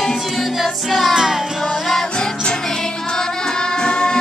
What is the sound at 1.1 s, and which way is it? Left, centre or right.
Music, centre.